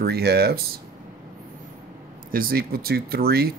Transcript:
3 halves is equal to 3